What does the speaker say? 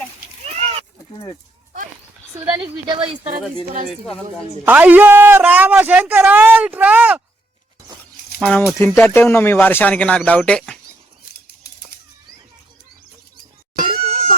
సుధానికి బిడ్డ ఇస్తారా? అయ్యో రామశంకర, ఇట్రా. మనము తింటట్టే ఉన్నాం ఈ వర్షానికి, నాకు డౌటే.